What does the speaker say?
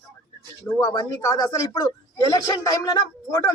నువ్వు అవన్నీ కాదు, అసలు ఇప్పుడు ఎలక్షన్ టైంలోనే ఫోటో.